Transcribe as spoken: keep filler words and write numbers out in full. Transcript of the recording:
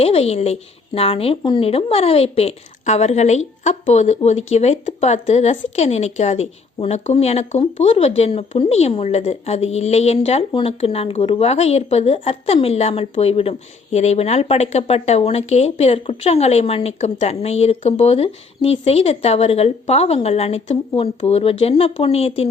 தேவையில்லை. நானே உன்னிடம் வர வைப்பேன். அவர்களை அப்போது ஒதுக்கி வைத்து பார்த்து ரசிக்க நினைக்காதே. உனக்கும் எனக்கும் பூர்வ ஜென்ம புண்ணியம் உள்ளது. அது இல்லை என்றால் உனக்கு நான் குருவாக இருப்பது அர்த்தமில்லாமல் போய்விடும். இறைவனால் படைக்கப்பட்ட உனக்கே பிறர் குற்றங்களை மன்னிக்கும் தன்மை இருக்கும்போது நீ செய்த தவறுகள் பாவங்கள் அனைத்தும் உன் பூர்வ ஜென்ம புண்ணியத்தின்